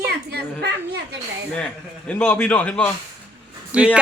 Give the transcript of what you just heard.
เทื่อสิพาเมียจังได แน่เห็นบ่พี่น้องเห็นบ่ กี่